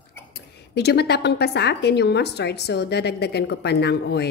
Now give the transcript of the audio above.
Medyo matapang pa sa akin yung mustard, so dadagdagan ko pa ng oil.